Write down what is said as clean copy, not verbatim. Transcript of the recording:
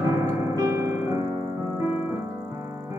(no speech)